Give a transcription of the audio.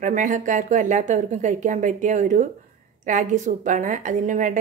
പ്രമേഹക്കാർക്കും അല്ലാത്തവർക്കും കഴിക്കാൻ പറ്റിയ ഒരു റാഗി സൂപ്പാണ്. അതിന് വേണ്ട